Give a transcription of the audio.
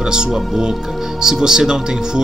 A sua boca. Se você não tem força,